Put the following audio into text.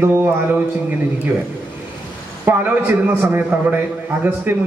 ആലോചിച്ച് ഇങ്ങനെ ഇരിക്കുകയായിരുന്നു. അപ്പൊ ആലോചിച്ചിരുന്ന സമയത്ത് അവിടെ അഗസ്ത്യമുനി.